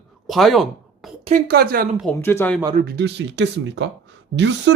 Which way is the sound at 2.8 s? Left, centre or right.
Right.